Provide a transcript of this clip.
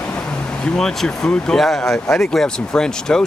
If you want your food, go. Yeah, I think we have some French toast.